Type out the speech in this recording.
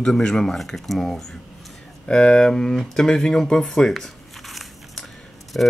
Da mesma marca, como é óbvio. Também vinha um panfleto.